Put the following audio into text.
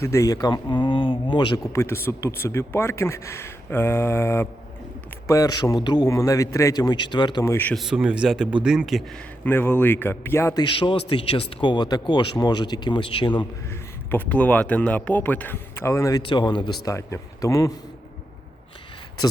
Людей, яка може купити тут собі паркінг, в першому, другому, навіть третьому і четвертому, якщо в сумі взяти будинки, невелика. П'ятий, шостий частково також можуть якимось чином повпливати на попит, але навіть цього недостатньо. Тому це